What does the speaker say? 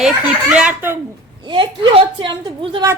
এ কি প্লেয়ার তো, এ কি হচ্ছে আমি তো বুঝতে পারছি।